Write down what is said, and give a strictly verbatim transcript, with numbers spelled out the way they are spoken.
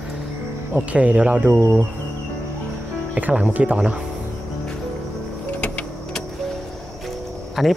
โอเค เดี๋ยวเราดู ไอ้ข้างหลังเมื่อกี้ต่อเนาะ อันนี้